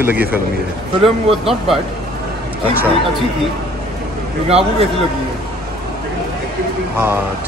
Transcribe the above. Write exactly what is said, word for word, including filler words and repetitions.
लगी फिल्म ये? Film was not bad, ठीक अच्छा। थी, अच्छी थी, लेकिन आपको कैसी लगी है? हाँ।